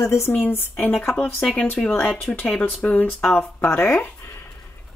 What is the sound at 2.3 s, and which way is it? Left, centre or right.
Speech, left.